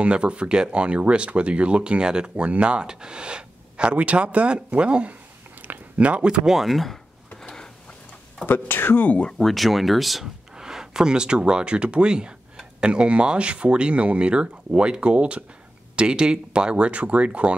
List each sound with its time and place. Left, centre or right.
0.0 s speech: right; by 7.0 s centre
7.4 s a sound: centre
8.5 s speech: left
9.0 s speech: left
9.4 s speech: centre; by 17.6 s right